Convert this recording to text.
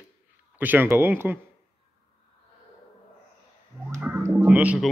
Включаем колонку. Наша колонка.